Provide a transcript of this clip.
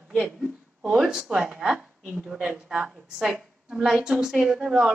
N whole square into delta x I. നമ്മൾ I choose ചെയ്തത് ഇവിടെ.